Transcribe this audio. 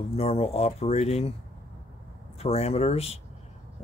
Normal operating parameters.